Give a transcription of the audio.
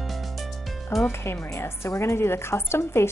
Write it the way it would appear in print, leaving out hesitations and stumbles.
Okay, Maria, so we're gonna do the custom face.